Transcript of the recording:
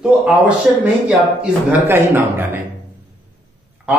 तो आवश्यक नहीं कि आप इस घर का ही नाम डालें।